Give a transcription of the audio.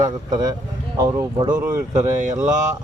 ಆಗುತ್ತಾರೆ. ಅವರು ಬಡವರು ಇರ್ತಾರೆ ಎಲ್ಲ.